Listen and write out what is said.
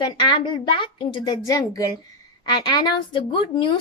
And ambled back into the jungle and announced the good news.